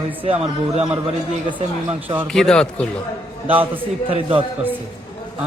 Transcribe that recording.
হয়েছে, আমার বউরে আমার বাড়ি দিয়ে গেছে মীমাংসা হওয়ার পরে। কি দাওয়াত করলো? দাওয়াত হচ্ছে ইফতারি দাওয়াত করছে।